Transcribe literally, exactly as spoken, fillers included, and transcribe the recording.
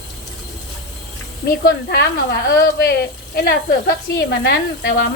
มีคนถามมาว่าเออเวเวลาเสิร์ฟผักชีมานั้น แต่ว่า